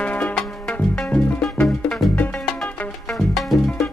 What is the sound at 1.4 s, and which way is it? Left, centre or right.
Music, centre.